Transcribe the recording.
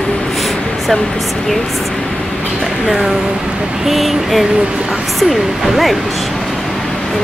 Some procedures, but now we're paying and we'll be off soon for lunch. And